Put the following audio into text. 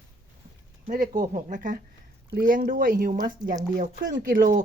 ไม่ได้โกหกนะคะ เลี้ยงด้วยฮิวมัสอย่างเดียวครึ่งกิโล